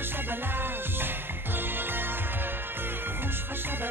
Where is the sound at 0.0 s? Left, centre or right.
Right.